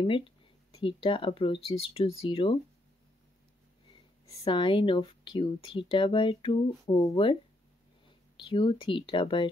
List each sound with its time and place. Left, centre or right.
0.0 s speech: left
4.5 s speech: centre
8.5 s speech: centre